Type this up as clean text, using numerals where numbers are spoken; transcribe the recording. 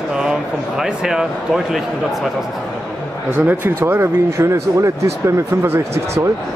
Vom Preis her deutlich unter 2500 Euro. Also nicht viel teurer wie ein schönes OLED-Display mit 65 Zoll.